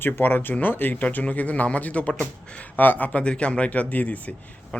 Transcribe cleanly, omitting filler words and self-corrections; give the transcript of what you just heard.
পরার জন্য, এইটার জন্য কিন্তু নামাজি দোপাট্টা আপনাদেরকে আমরা এটা দিয়ে দিচ্ছি। কারণ।